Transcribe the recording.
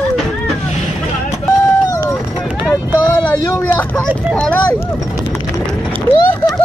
En toda la lluvia. ¡Ay, caray!